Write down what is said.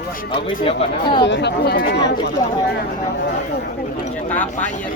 เอาก๋วยเตี๋ยวก่อนนะ ตามไป